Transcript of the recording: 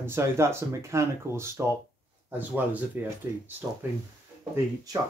And so that's a mechanical stop as well as a VFD stopping the chuck.